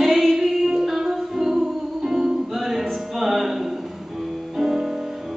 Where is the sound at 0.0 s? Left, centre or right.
Centre.